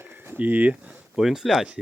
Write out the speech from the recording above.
І по інфляції.